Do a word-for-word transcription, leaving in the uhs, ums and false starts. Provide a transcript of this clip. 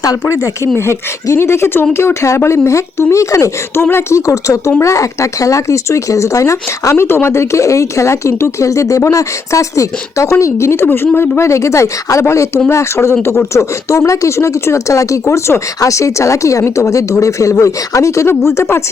তারপরে দেখে মেহেক। গিনি দেখে চমকে ওঠে আর বলে, মেহেক তুমি এখানে? তোমরা কি করছো? তোমরা একটা খেলা নিশ্চয়ই খেলছো, তাই না? আমি তোমাদেরকে এই খেলা কিন্তু খেলতে দেবো না স্বস্তিক। তখনই গিনি তো ভীষণভাবে রেগে যায় আর বলে, তোমরা ষড়যন্ত্র করছো, তোমরা কিছু না কিছু চালাকি করছো, আর সেই চালাকি আমি তোমাদের ধরে ফেলবোই। আমি কেন বুঝতে পারছি।